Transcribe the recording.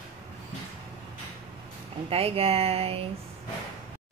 Kain tayo, guys.